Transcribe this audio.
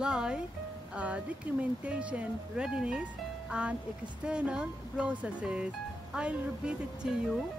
Like documentation readiness and external processes. I'll repeat it to you.